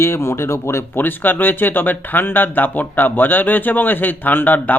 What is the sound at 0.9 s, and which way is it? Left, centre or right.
Speech, left.